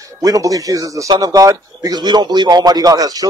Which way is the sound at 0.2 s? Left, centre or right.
Right.